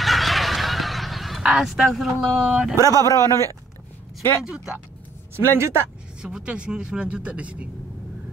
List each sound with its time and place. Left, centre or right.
0.0 s fowl: centre
1.4 s speech: centre
2.7 s speech: right
4.5 s speech: centre
5.3 s speech: right
6.2 s speech: centre